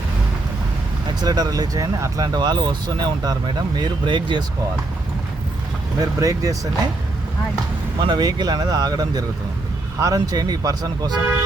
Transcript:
Accelerator release చేయండి. అట్లాంటి వాళ్ళు వస్తూనే ఉంటారు మేడం. మీరు బ్రేక్ చేసుకోవాలి. మీరు బ్రేక్ చేస్తేనే మన వెహికల్ అనేది ఆగడం జరుగుతుంది. హారన్ చేయండి ఈ పర్సన్ కోసం.